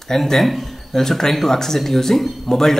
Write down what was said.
And then we're also trying to access it using mobile.